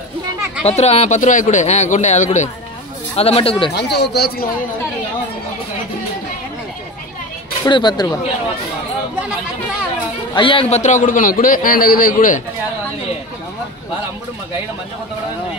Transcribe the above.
10 ரூபா. 10 ரூபாய் கொடு. ஆ கொண்டு அதை கொடு, அதை மட்டும் கொடு. கொடு 10 ரூபா. ஐயாவுக்கு 10 ரூபா கொடுக்கணும். கொடு. இந்த இதை கொடு.